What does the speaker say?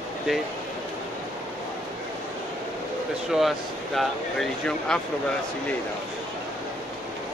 De pessoas da religião afro-brasileira.